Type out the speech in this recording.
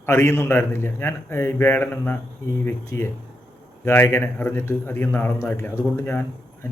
അറിയുന്നുണ്ടായിരുന്നില്ല. ഞാൻ വേടൻ എന്ന ഈ വ്യക്തിയെ, ഗായകനെ അറിഞ്ഞിട്ട് അധികം നാളൊന്നും ആയിട്ടില്ല. അതുകൊണ്ട് ഞാൻ